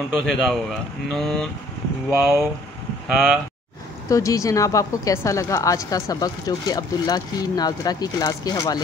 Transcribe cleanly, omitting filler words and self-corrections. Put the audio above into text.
होंठों से अदा होगा। नून, वाव, हा। तो जी जनाब, आपको कैसा लगा आज का सबक जो कि अब्दुल्ला की नाजरा की क्लास के हवाले?